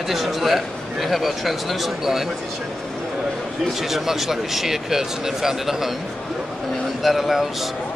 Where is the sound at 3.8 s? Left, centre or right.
Centre.